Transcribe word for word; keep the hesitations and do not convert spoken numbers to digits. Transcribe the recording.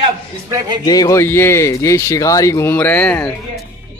देखो ये ये शिकारी घूम रहे हैं।